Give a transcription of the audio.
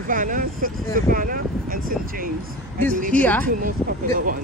Savannah and St. James. I believe This here? The two most popular ones.